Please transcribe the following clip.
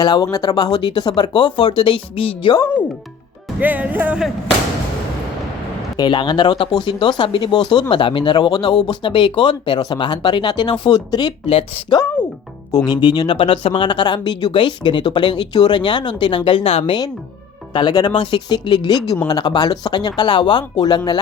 Kalawang na trabaho dito sa barko for today's video. Kailangan na raw tapusin to, sabi ni Bosun, madami na raw ako naubos na bacon, pero samahan pa rin natin ang food trip. Let's go! Kung hindi nyo napanood sa mga nakaraang video guys, ganito pala yung itsura niya nung tinanggal namin. Talaga namang siksik liglig yung mga nakabalot sa kanyang kalawang, kulang na lang.